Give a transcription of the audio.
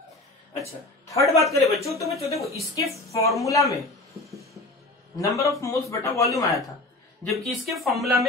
अच्छा, थर्ड बात करें बच्चों, तो बच्चों देखो इसके फॉर्मूला में number of moles बटा वॉल्यूम आया था, जबकि इसके फॉर्मूला में।